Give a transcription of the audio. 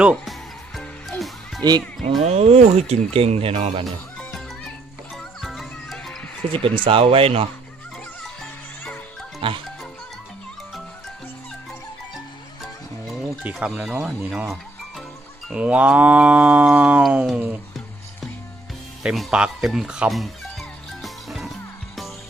ลูก อีก โอ้ คือกินเก่งแท้เนาะบัดนี้ คือสิเป็นสาวไวเนาะ อ่ะ โอ้ กี่คำแล้วเนาะนี่เนาะ ว้าว เต็มปากเต็มคำ